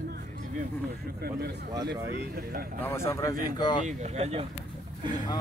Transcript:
4 ahí. Vamos, San Francisco.